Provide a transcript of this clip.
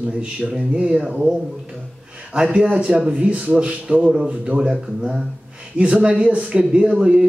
Чернее омута, опять обвисла штора вдоль окна, и занавеска белая.